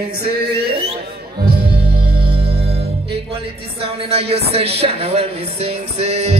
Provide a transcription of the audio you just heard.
Equality sound in your session when me sing, say.